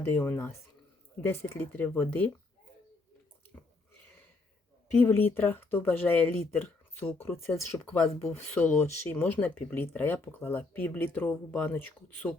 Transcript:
У нас 10 літрів води, пів літра, хто бажає літр цукру, це щоб квас був солодший, можна пів літра. Я поклала півлітрову баночку цукру.